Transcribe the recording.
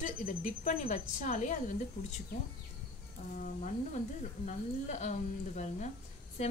இதை டிப் பண்ணி வச்சாலே அது வந்து பிடிச்சிக்கும். மண் வந்து நல்ல இது பாருங்க.